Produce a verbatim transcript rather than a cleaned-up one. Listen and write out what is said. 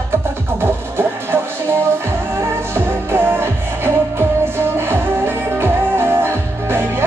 혹시 내 맘 알아줄까? 헷갈리진 않을까? Baby.